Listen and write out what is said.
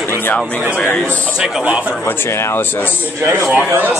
And Yao Mingleberries. I'll take a law firm. What's your analysis?